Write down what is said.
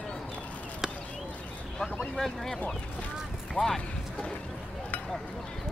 Parker, what are you raising your hand for? Why?